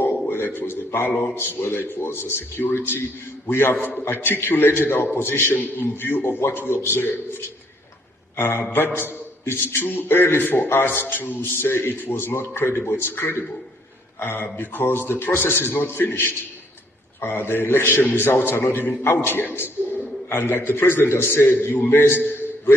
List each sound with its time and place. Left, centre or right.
0.3 s a sound: left
1.3 s a man's voice: left
3.7 s a man's voice: left
4.0 s a man's voice: left